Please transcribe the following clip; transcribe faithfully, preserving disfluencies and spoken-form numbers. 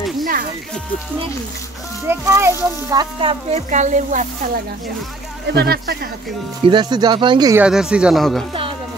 ना नहीं देखा एवं गाछ का पेड़ का लेबू अच्छा लगा। एबार रास्ता कहाँ से? इधर से जा पाएंगे या इधर से जाना होगा?